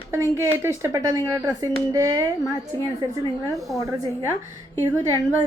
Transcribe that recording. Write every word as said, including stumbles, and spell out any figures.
അപ്പോൾ നിങ്ങൾക്ക് ഏറ്റവും ഇഷ്ടപ്പെട്ട നിങ്ങളുടെ ഡ്രസ്സിന്റെ മാച്ചിങ് അനുസരിച്ച് നിങ്ങൾ ഓർഡർ ചെയ്യുക. ഇരുന്നൂറ്റി എൺപത്.